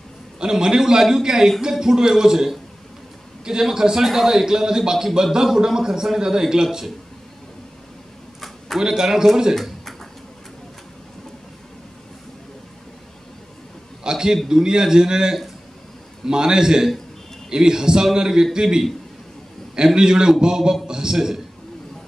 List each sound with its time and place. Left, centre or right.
0.4 s a man's voice: centre
8.7 s a man's voice: centre
14.0 s a man's voice: centre
19.9 s a man's voice: centre